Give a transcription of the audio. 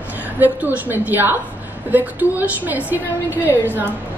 Dhe këtu është me djath, dhe këtu është me, si e ka emrin kjo, Erza?